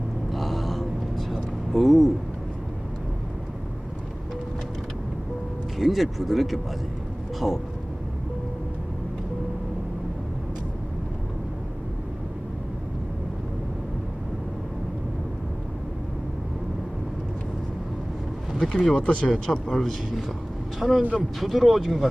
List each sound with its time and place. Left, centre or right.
0.3 s a sound: centre
1.7 s speech: centre
5.8 s speech: centre
18.6 s speech: centre
18.9 s speech: left
19.7 s speech: centre
21.0 s speech: right
21.4 s speech: centre